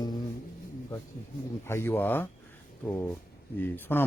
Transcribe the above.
같이 생긴 바위와 또 이 소나무.